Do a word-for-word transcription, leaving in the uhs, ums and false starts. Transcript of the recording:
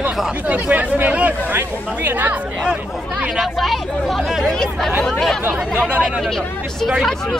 You think we're scared people, right? We are not scared. We are not You know what? Call the police. No, no, no, no, no, no, no. This is very She touched me.